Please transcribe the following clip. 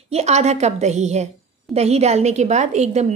ये आधा कप दही है। दही डालने के बाद एकदम